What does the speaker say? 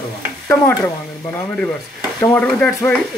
ٹماٹر وانٛگَن بَناوٕنۍ رِوٲرٕس۔ ٹماٹر، that's why.